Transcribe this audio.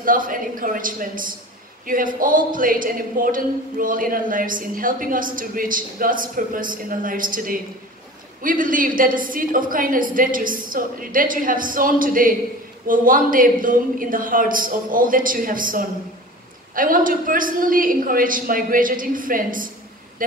Love and encouragements. You have all played an important role in our lives in helping us to reach God's purpose in our lives today. We believe that the seed of kindness that you have sown today will one day bloom in the hearts of all that you have sown. I want to personally encourage my graduating friends.